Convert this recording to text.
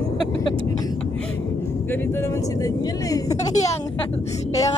Ganito naman si Daniel eh. Kaya nga. Kaya.